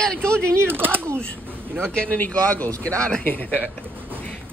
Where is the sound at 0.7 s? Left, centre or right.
Right.